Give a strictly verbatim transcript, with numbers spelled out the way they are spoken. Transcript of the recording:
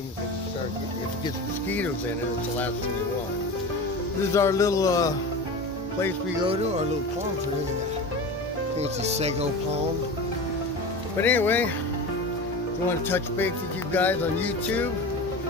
If it gets mosquitoes in it, it's the last thing you want. This is our little uh, place we go to, our little palm tree. Look at that. I think it's a sago palm. But anyway, if you want to touch base with you guys on YouTube,